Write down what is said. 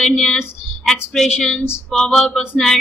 Awareness, expressions, power, personality.